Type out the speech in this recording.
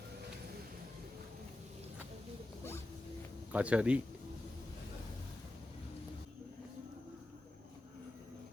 কাছারি।